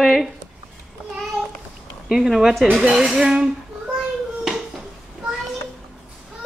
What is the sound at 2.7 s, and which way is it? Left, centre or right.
Speech, right.